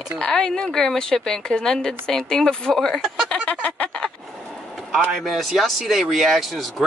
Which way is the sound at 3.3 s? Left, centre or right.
Left.